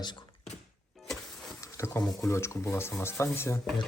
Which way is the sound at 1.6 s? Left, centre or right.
Left.